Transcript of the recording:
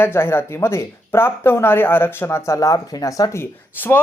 जाहिरातीमध्ये प्राप्त होणारे आरक्षणाचा लाभ घेण्यासाठी स्व.